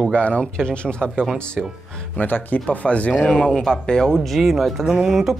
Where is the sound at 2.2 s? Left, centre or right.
Left.